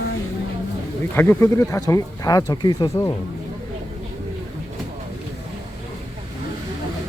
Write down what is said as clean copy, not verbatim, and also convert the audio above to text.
이 가격표들이 다 적혀 있어서.